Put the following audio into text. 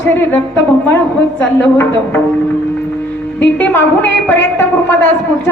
शरीर रक्तबंबाळ होत चाललं होतं. दिंडी मागून येईपर्यंत कुर्मदास पुढच्या.